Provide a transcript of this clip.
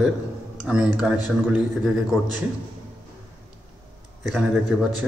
আমি কানেকশানগুলি একে একে করছি। এখানে দেখতে পাচ্ছেন।